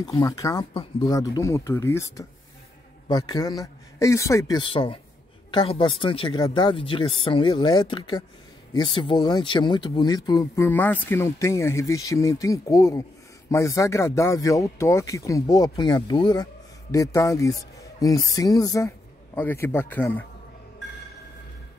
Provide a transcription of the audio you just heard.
Com uma capa do lado do motorista. Bacana. É isso aí, pessoal. Carro bastante agradável, direção elétrica. Esse volante é muito bonito, por mais que não tenha revestimento em couro, mas agradável ao toque, com boa apunhadura. Detalhes em cinza. Olha que bacana.